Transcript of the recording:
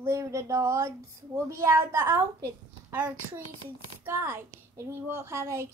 Lunanons. We'll be out in the open, our trees and sky, and we won't have any